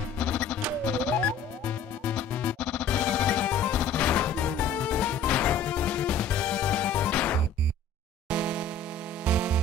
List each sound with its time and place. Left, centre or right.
0.2 s music: centre
8.3 s music: centre